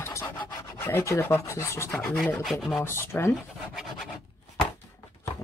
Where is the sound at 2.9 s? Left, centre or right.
Left.